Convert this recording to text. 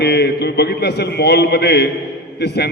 ते तुम्ही बघितलं असेल मॉलमध्ये ते.